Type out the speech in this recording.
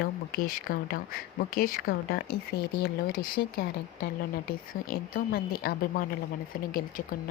ముఖేష్ గౌడ. ముఖేష్ గౌడ ఈ సీరియల్లో రిషి క్యారెక్టర్లో నటిస్తూ ఎంతోమంది అభిమానుల మనసును గెలుచుకున్నారు.